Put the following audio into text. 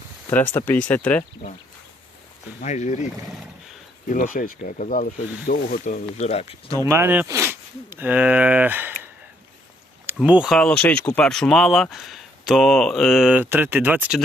353? Да. Це майже рік. І лошичка. Казали, що довго, то жеребчик. Ну, у мене муха лошичку першу мала, то 21.